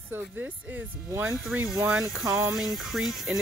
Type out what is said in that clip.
So this is 131 Calming Creek, and